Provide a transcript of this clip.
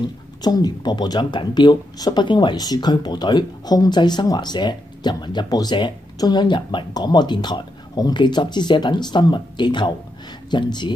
中聯部部長耿飈率北京衛戍區部隊控制新華社、人民日報社、中央人民廣播電台、紅旗雜誌社等新聞機構，因此。